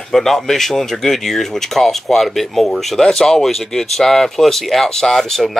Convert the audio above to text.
But not Michelin's or Goodyear's, which cost quite a bit more. So that's always a good sign. Plus the outside is so